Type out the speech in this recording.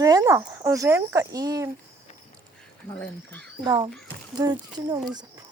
Ожина, ожинка і Малинка. Да, дуже зелений запах.